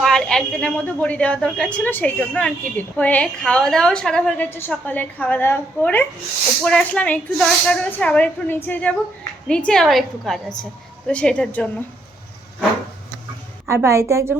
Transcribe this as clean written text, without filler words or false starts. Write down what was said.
আর একদিনের মধ্যে বড়ি দেওয়া দরকার ছিল, সেই জন্য আর কি দিল। হয়ে খাওয়া দাওয়া সারা হয়ে গেছে। সকালে খাওয়া দাওয়া করে উপরে আসলাম, একটু দরকার রয়েছে, আবার একটু নিচে যাব, নিচে আবার একটু কাজ আছে, তো সেটার জন্য। আর বাড়িতে একজন।